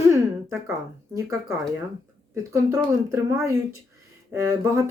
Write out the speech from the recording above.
така, никакая. Під контролем тримають багато.